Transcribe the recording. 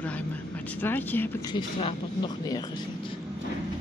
Ruimen, maar het straatje heb ik gisteravond nog neergezet.